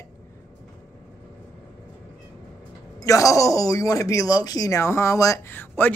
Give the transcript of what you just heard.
Oh, you want to be low-key now, huh? What'd